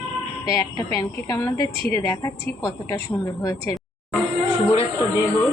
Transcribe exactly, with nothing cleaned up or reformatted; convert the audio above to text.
তাই একটা প্যানকেক আপনাদের ছিঁড়ে দেখাচ্ছি কতটা সুন্দর হয়েছে। শুভরাত্র দেব।